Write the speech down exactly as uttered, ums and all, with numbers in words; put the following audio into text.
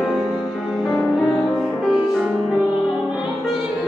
Ich